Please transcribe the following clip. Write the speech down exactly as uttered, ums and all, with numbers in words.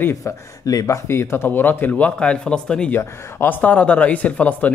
لبحث تطورات الواقع الفلسطيني. استعرض الرئيس الفلسطيني.